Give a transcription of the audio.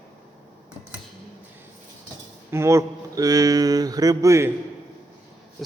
Гриби.